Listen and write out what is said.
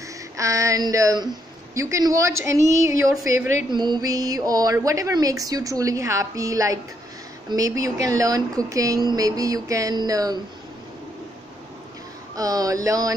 And you can watch any your favorite movie or whatever makes you truly happy. Like maybe you can learn cooking, maybe you can learn.